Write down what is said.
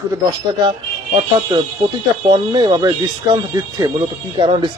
10 টাকা, অর্থাৎ প্রতিটা পণ্যে এভাবে ডিসকাউন্ট দিচ্ছে। মূলত কি কারণে?